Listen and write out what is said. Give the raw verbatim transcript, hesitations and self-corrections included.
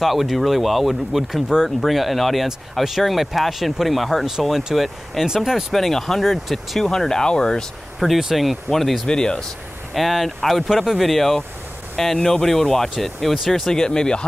Thought would do really well, would, would convert and bring an audience. I was sharing my passion, putting my heart and soul into it, and sometimes spending a hundred to two hundred hours producing one of these videos. And I would put up a video and nobody would watch it. It would seriously get maybe a